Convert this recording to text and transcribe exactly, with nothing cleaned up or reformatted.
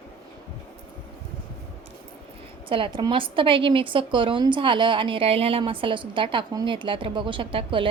चला तर मस्तपैकी मिक्स करून झालं आणि राहिलेला मसालासुद्धा टाकून घेतला. तर बघू शकता कलर.